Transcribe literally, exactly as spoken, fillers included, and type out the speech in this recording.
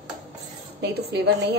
नहीं तो फ्लेवर नहीं।